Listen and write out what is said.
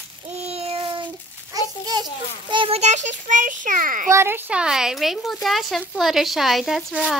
And what's this? Rainbow Dash is Fluttershy. Fluttershy. Rainbow Dash and Fluttershy. That's right.